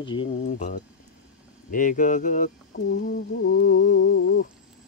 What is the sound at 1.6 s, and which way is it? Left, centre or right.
Humming, centre.